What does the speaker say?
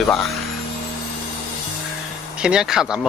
对吧？天天看咱们。